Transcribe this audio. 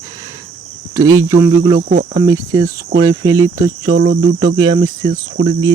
তো এই জম্বিগুলোকেও আমি শেষ করে ফেলি। তো চলো দুটোকে আমি শেষ করে দিয়ে।